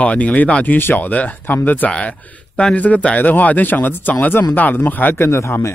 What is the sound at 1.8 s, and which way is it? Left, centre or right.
Speech, left.